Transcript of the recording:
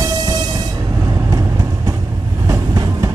(no speech)